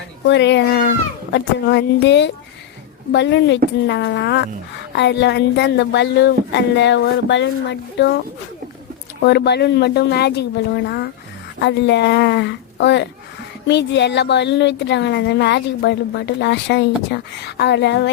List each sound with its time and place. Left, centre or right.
0.3 s speech: left
9.2 s speech: left